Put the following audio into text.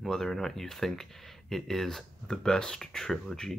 Whether or not you think it is the best trilogy.